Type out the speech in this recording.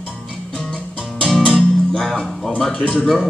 Now all my kids are grown.